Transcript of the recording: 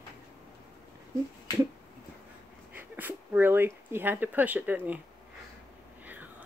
Really? You had to push it, didn't you?